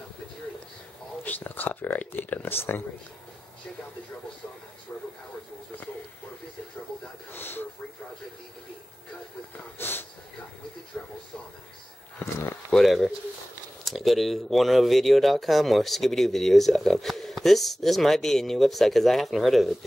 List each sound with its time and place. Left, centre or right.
1.2 s speech: left
7.3 s speech: left
9.8 s a sound: left
10.9 s speech: centre
12.7 s speech: centre